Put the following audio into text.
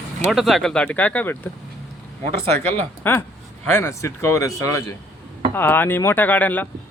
मोटरसायकलसाठी काय काय भेटतं? मोटरसायकलला? हां. आहे ना, सीट कवर आहे, सगळंच आहे. आणि मोठ्या गाड्यांना?